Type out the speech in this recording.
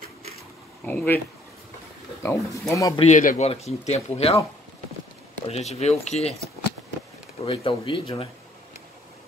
Vamos ver. Então vamos abrir ele agora aqui em tempo real, pra gente ver o que. Aproveitar o vídeo, né?